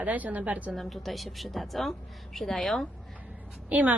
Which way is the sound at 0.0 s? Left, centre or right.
Right.